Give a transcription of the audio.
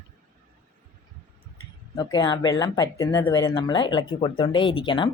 ഒക്കെ ആ വെള്ളം പറ്റുന്നത് വരെ നമ്മൾ ഇളക്കി കൊടുത്തുകൊണ്ടേയിരിക്കണം.